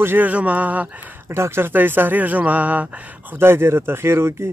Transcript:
خوږېږم، ډاکټر ته ایسارېږم، خدای دې راته خیر وکړي.